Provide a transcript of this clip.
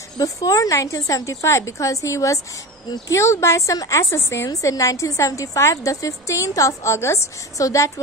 Before 1975, because he was killed by some assassins in 1975, the 15th of August. So that